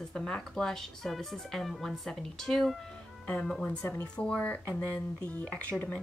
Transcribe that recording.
Is the MAC blush. So this is M172, M174, and then the Extra Dimension.